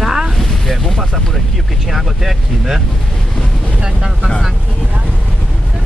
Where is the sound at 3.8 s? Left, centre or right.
Centre.